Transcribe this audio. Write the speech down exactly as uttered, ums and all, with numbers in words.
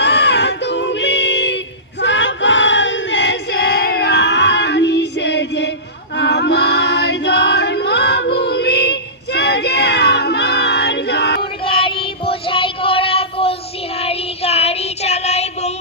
তুমি সকল দেশের রানী সেজে আমার জন্মভূমি সেজে আমার। গাড়ি বোঝাই করা কলসি হাঁড়ি, গাড়ি চালাই।